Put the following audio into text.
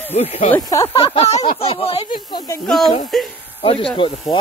Leucher. I was like, what is it fucking called? I just caught the fly.